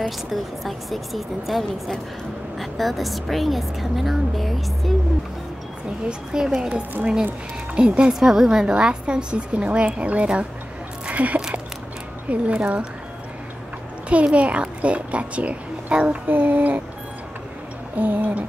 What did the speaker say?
The rest of the week is like 60s and 70s, so I feel the spring is coming on very soon. So here's Clarebear this morning, and that's probably one of the last times she's gonna wear her little teddy bear outfit. Got your elephant and a